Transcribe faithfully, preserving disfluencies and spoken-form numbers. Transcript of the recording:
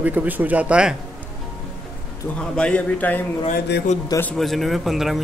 कभी कभी सो जाता है। तो हाँ भाई अभी टाइम हो रहा है देखो दस बजने में पंद्रह मिनट।